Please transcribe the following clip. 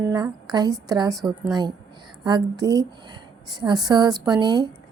काहीच त्रास होत नाही. अगदी सहजपणे.